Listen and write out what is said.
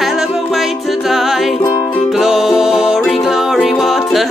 Hell of a way to die. Glory, glory, what a